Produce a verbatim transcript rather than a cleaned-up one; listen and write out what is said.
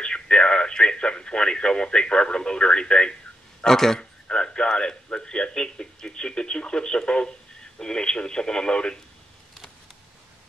Uh, straight at seven twenty, so it won't take forever to load or anything. Okay. Um, and I've got it. Let's see. I think the, the, two, the two clips are both. Let me make sure the second one loaded.